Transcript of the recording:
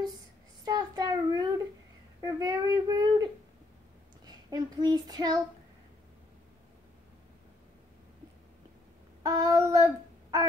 Stuff that are rude or very rude. And please tell all of our